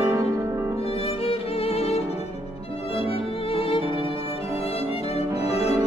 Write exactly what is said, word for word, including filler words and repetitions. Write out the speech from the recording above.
(no speech)